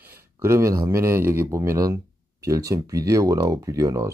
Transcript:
그러면 화면에 여기 보면은 제일 처음 비디오가 나오고 비디오 나왔습니다.